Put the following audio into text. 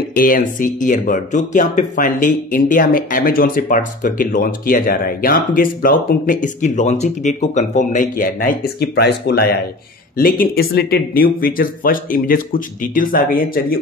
ANC earbud जो कि यहाँ पे फाइनली इंडिया में अमेज़न से पार्टनरशिप करके लॉन्च किया जा रहा है। यहाँ पे गाइस ब्लाउपुंक्ट ने इसकी लॉन्चिंग की डेट को कंफर्म नहीं किया है, ना ही इसकी प्राइस को लाया है, लेकिन इस related new features, first images, कुछ डिटेल्स आ गई हैं। चलिए।